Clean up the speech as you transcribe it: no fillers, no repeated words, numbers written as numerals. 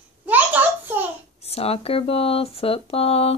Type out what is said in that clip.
Soccer ball, football.